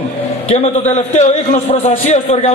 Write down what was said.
Και με το τελευταίο ίχνος προστασίας του εργαζόμενου.